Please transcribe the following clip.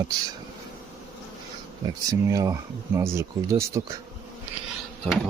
Так, сім'я одна з рекордисток. Так.